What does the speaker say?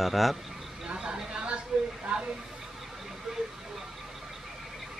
Barat.